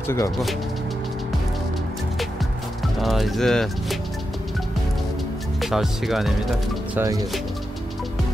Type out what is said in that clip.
가고, 아, 이제 잘 시간입니다. 자야겠어요.